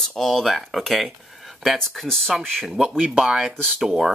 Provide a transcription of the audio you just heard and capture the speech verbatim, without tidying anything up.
All that, okay? That's consumption, what we buy at the store.